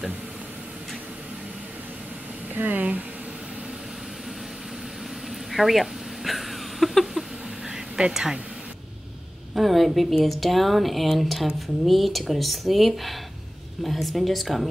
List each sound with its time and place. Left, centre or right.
2.5 s speech: right
5.5 s a sound: centre
8.1 s speech: centre
9.6 s speech: centre